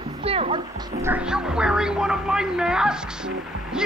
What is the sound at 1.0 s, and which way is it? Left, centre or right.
Speech, centre.